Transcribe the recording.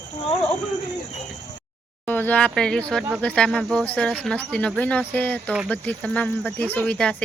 તો જો આપણે રિસોર્ટ બગસરામાં બહુ સરસ મસ્તીનો બન્યો છે, તો બધી તમામ બધી સુવિધા છે.